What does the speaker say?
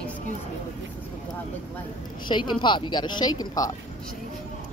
Excuse me, but this is what God looked like. Shake and pop. You got to shake and pop. Shake.